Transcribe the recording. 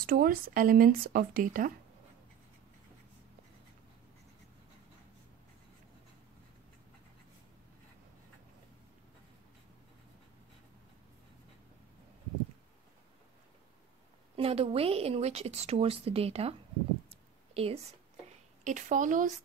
Stores elements of data. Now the way in which it stores the data is it follows